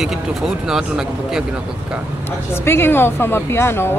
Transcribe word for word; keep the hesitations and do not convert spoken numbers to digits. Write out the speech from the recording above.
Kitu tofauti na watu wanakipokea kinakokaa. Speaking of amapiano.